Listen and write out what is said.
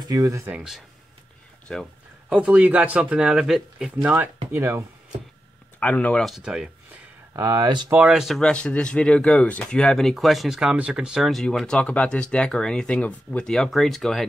A few of the things. So hopefully you got something out of it. If not, you know, I don't know what else to tell you. As far as the rest of this video goes, if you have any questions, comments, or concerns, or you want to talk about this deck or anything with the upgrades, go ahead.